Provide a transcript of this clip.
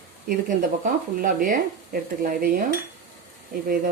இதுக்கு இந்த பக்கம் ஃபுல்லாக அப்படியே எடுத்துக்கலாம் இதையும். இப்போ இதை.